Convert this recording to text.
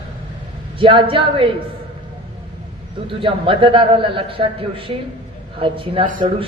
ज्या ज्या वेळेस तू तुझ्या मतदाराला लक्षात ठेवशील, हा जिना चढू.